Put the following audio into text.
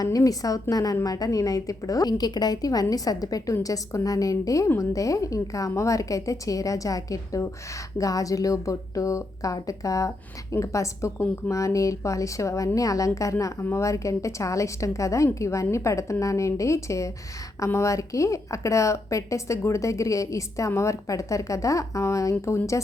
అన్నీ మిస్ అవుతున్నాను అనమాట నేనైతే ఇప్పుడు. ఇంక ఇక్కడైతే ఇవన్నీ సర్దిపెట్టి ఉంచేసుకున్నానండి ముందే. ఇంకా అమ్మవారికి అయితే చీర, జాకెట్టు, గాజులు, బొట్టు, కాటుక, ఇంకా పసుపు, కుంకుమ, నెయిల్ పాలిష్ అవన్నీ అలంకరణ అమ్మవారికి అంటే చాలా ఇష్టం కదా. ఇంక ఇవన్నీ పెడుతున్నానండి అమ్మవారికి. అక్కడ పెట్టేస్తే గుడి దగ్గర ఇస్తే అమ్మవారికి పెడతారు కదా, ఇంకా.